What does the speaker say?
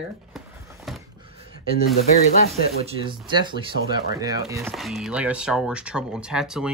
And then the very last set, which is definitely sold out right now, is the LEGO Star Wars Trouble on Tatooine.